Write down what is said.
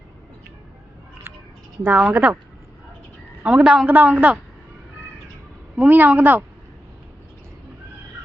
দাও আমাকে, দাও আমাকে, দাও আমাকে, দাও আমাকে, দাও মুমিন আমাকে দাও।